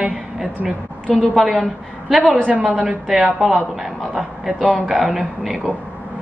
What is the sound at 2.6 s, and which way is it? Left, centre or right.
Speech, right.